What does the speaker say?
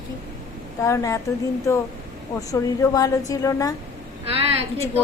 কারণ এতদিন তো ওর শরীরও ভালো ছিল না। হ্যাঁ। কিছু।